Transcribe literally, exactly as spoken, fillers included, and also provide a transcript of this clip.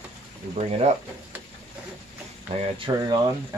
We bring it up. I'm gonna turn it on.